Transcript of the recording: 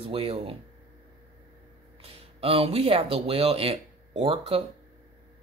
Well. We have the whale and orca.